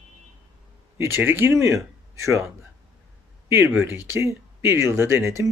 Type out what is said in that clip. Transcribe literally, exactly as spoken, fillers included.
İçeri girmiyor şu anda. bir bölü iki, bir yılda denetim.